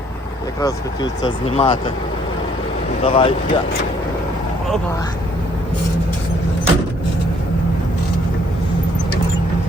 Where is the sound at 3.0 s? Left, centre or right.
Centre.